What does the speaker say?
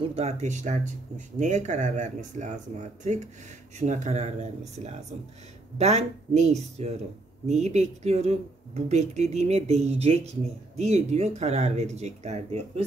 Burada ateşler çıkmış. Neye karar vermesi lazım artık? Şuna karar vermesi lazım. Ben ne istiyorum? Neyi bekliyorum? Bu beklediğime değecek mi? Diye diyor karar verecekler diyor.